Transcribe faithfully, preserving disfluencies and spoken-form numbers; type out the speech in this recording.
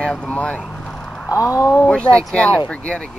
Have the money. Which they Oh, that's right. tend to forget again.